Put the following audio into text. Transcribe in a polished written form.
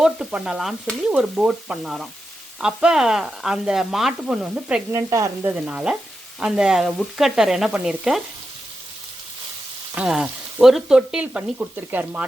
போட்டு பண்ணலான்னு சொல்லி ஒரு போட் பண்ணாராம். அப்போ அந்த மாட்டு பொண்ணு வந்து ப்ரெக்னெண்ட்டாக இருந்ததுனால அந்த உட்கட்டர் என்ன பண்ணியிருக்கார், ஒரு தொட்டில் பண்ணி கொடுத்துருக்கார்.